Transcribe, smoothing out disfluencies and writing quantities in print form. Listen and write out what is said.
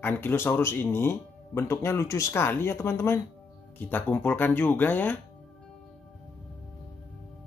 Ankylosaurus ini bentuknya lucu sekali ya teman-teman. Kita kumpulkan juga ya.